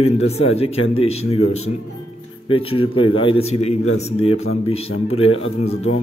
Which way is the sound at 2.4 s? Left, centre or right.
Left.